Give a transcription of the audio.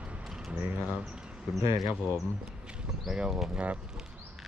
นี่ครับ คุณเทิดครับผม แล้วก็ผมครับ